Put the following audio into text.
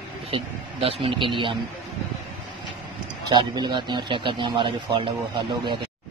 इसे 10 मिनट के लिए हम चार्ज भी लगाते हैं और चेक करते हैं हमारा जो फॉल्ट है वो हल हो गया।